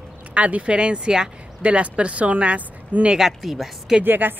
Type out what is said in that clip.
A diferencia de las personas negativas, que llegas